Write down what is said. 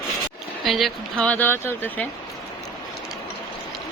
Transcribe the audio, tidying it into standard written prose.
এই যে খাওয়া দাওয়া চলতেছে।